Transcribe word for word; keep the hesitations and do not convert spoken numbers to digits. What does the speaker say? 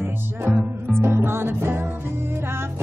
On a velvet.